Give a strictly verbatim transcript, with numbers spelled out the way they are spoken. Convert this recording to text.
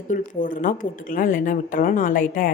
தூள் போடுறேன்னா போட்டுக்கலாம், இல்லைன்னா விட்டுறலாம். நான் லைட்டாக.